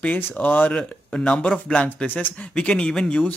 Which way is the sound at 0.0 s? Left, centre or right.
Left.